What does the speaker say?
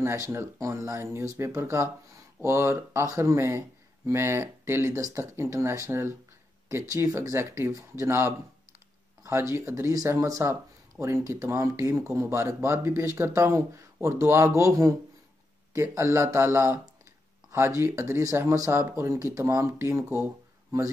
National online newspaper का। और आखिर में मैं डेली दस्तक इंटरनेशनल के चीफ एग्जीक्यूटिव जनाब हाजी अदरीस अहमद साहब और इनकी तमाम टीम को मुबारकबाद भी पेश करता हूँ और दुआ गो हूँ कि अल्लाह ताला हाजी अदरीस अहमद साहब और इनकी तमाम टीम को।